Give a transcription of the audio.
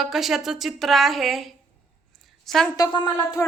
कशाचं चित्र आहे सांगतो का मला थोडं?